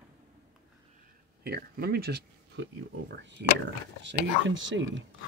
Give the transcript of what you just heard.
Here, let me just put you over here so you can see.